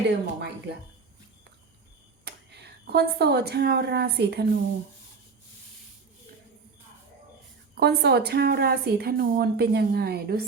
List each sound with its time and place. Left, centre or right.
0.1 s speech: right
2.2 s speech: right
7.8 s a woman's voice: right